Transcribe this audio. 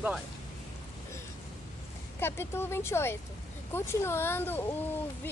Bora. Capítulo 28. Continuando o